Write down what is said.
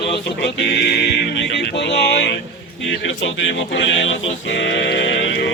Супротивників подай, і Христом Твоїм охороняй нас оселю.